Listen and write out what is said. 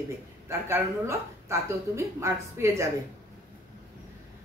দেবে, তার কারণ হলো তাতেও তুমি মার্কস পেয়ে যাবে।